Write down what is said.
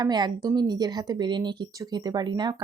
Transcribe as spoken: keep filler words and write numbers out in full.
আমি একদমই নিজের হাতে বেড়ে নিয়ে কিচ্ছু খেতে পারি না।